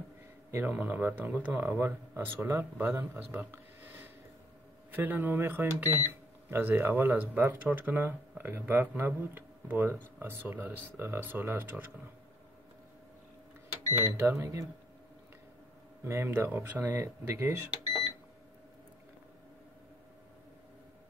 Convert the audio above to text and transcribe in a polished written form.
این را من براتون گفتم، اول از solar، بعدا از برق. فعلا ما می‌خواهیم که از اول از برق charge کنه، اگر برق نبود باز از solar charge کنه. یا enter می‌گیم، میایم در option دیگهش.